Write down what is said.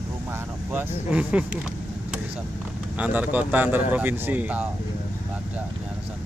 Rumah anak bos. Antar kota, antar provinsi. Pada.